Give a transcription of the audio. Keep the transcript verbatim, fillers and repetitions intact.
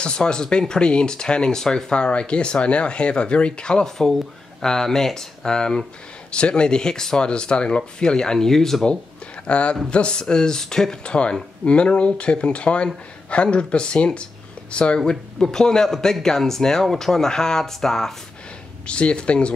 Exercise has been pretty entertaining so far, I guess. I now have a very colourful uh, mat. Um, certainly the hex side is starting to look fairly unusable. Uh, this is turpentine, mineral turpentine, one hundred percent. So we're, we're pulling out the big guns now. We're trying the hard stuff, see if things